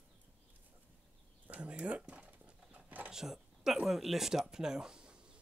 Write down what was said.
There we go. So that won't lift up now.